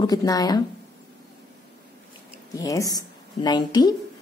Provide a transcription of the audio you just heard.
कितना आया? यस, 90।